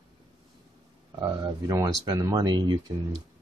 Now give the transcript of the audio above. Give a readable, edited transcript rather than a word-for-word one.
If you don't want to spend the money, you can